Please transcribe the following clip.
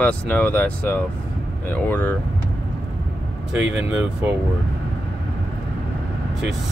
Must know thyself in order to even move forward, to